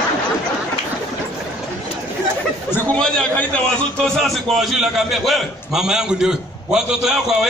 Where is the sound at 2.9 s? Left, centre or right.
Centre.